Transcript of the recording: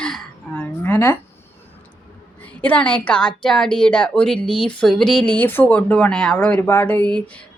അങ്ങനെ ഇതാണ് കാറ്റാടിയുടെ ഒരു ലീഫ്. ഇവർ ഈ ലീഫ് കൊണ്ടുപോകണേ. അവിടെ ഒരുപാട് ഈ.